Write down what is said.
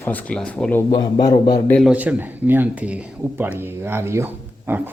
First class ઓલો બારોબાર ડેલો છે ને, ત્યાંથી ઉપાડીએ આ રહ્યો આખો.